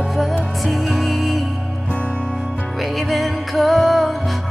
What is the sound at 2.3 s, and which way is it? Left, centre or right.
Music, centre.